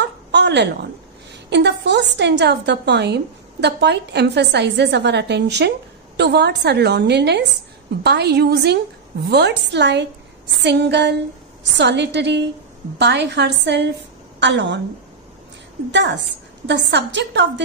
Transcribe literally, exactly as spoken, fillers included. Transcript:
All alone. In the first stanza of the poem, the poet emphasizes our attention towards her loneliness by using words like single, solitary, by herself, alone. Thus, the subject of this